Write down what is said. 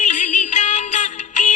Lalithamba.